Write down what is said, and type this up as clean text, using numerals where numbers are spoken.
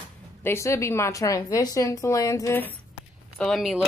They should be my Transitions lenses. So let me look.